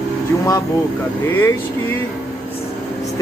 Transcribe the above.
De uma boca, desde que